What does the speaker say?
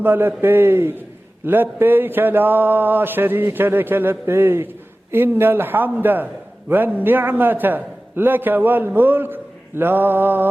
Lebbeyk, lebbeyke la şerike leke lebbeyk, innel hamde ve ni'mete leke vel mulk la.